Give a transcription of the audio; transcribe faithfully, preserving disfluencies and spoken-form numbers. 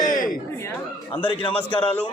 అందరికీ నమస్కారాలు.